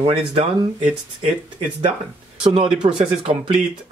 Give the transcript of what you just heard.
When it's done, it's done. So now the process is complete.